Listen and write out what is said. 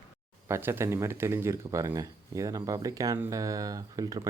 பச்சை தண்ணி மாதிரி தெளிஞ்சிருக்கு பாருங்கள். இதை நம்ம அப்படியே கேனில் ஃபில்ட்ரு.